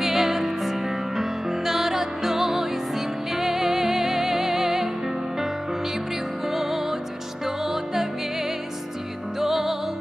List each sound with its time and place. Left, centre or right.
0.0 s music: centre
6.5 s music: centre
9.4 s music: centre